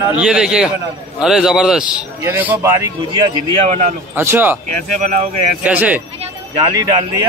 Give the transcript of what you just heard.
ये देखिएगा, अरे जबरदस्त। ये देखो बारीक भुजिया झिलिया बना लो। अच्छा, कैसे बनाओगे? ऐसे कैसे? जाली डाल दिया।